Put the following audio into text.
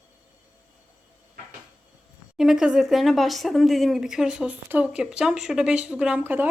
Yemek hazırlıklarına başladım. Dediğim gibi köri soslu tavuk yapacağım. Şurada 500 gram kadar